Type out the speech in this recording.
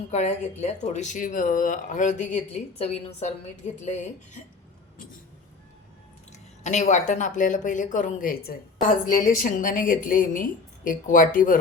कळ्या घेतल्या, थोडीशी हळदी घेतली, चवीनुसार मीठ घेतलं आहे आणि वाटण आपल्याला पहिले करून घ्यायचं आहे. भाजलेले शेंगदाणे घेतले मी एक वाटीभर.